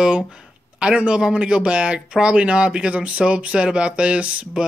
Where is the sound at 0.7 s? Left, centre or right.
Right.